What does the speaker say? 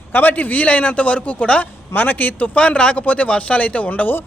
కాబట్టి వీలైనంత వరకు కూడా మనకి తుఫాన్ రాకపోతే వర్షాలు అయితే ఉండవు.